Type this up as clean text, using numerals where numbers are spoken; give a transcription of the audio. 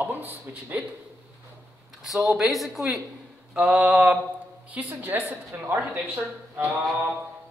Problems, which he did. So basically, he suggested an architecture.